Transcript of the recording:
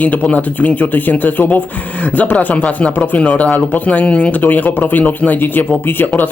Do ponad 9000 subów. Zapraszam Was na profil Realu Poznań. Link do jego profilu znajdziecie w opisie oraz